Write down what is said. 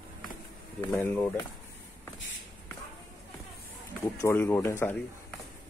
ये main road है, खूब चौड़ी रोड है सारी।